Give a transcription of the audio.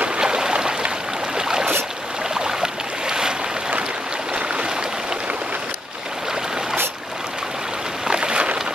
(no speech)